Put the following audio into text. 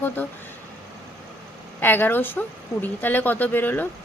কত? 1120। তাহলে কত বেরোলো?